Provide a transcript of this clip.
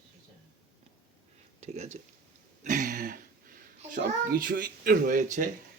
ঠিক আছে, সব কিছুই রয়েছে।